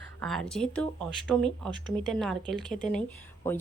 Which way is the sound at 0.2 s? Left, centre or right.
Centre.